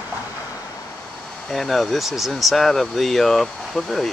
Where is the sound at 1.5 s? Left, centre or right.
Centre.